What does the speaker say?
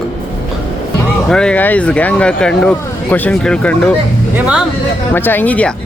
ನೋಡಿ guys, gang ಹಾಕೊಂಡು question ಕೇಳ್ಕೊಂಡು. ಮಚ್ಚ, ಹೆಂಗಿದ್ಯಾ?